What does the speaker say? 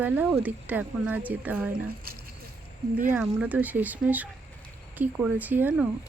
ওদিকটা এখন আর যেতে হয় না। দিয়ে আমরা তো শেষমেশ কী করেছি জানো?